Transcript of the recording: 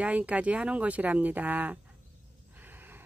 디자인까지 하는 것이랍니다.